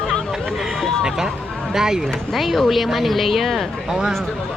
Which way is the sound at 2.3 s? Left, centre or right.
Centre.